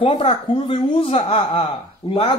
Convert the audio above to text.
Compra a curva e usa o lado.